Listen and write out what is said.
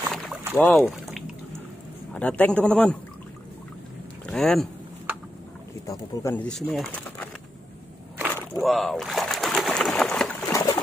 Wow, ada tank teman-teman. Keren. Kita kumpulkan di sini ya. Wow.